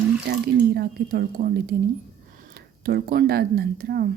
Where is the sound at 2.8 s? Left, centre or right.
Right.